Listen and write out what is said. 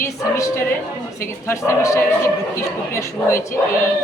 সেমিস্টারের থার্ড সেমিস্টারের যে ভর্তি প্রক্রিয়া শুরু হয়েছে, এই।